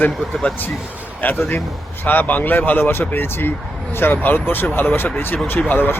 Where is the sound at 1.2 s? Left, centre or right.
Left.